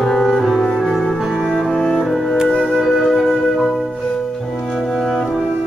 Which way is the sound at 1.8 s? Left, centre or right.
Centre.